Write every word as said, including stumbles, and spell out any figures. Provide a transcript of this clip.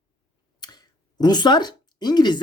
Ruslar İngilizler